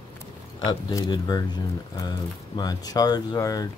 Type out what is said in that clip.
Updated version of my Charizard.